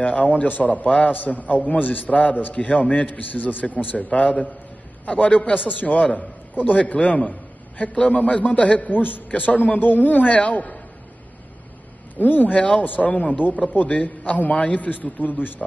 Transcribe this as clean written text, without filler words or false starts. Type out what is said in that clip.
Aonde a senhora passa, algumas estradas que realmente precisam ser consertadas. Agora eu peço à senhora, quando reclama, reclama, mas manda recurso, porque a senhora não mandou um real. Um real a senhora não mandou para poder arrumar a infraestrutura do estado.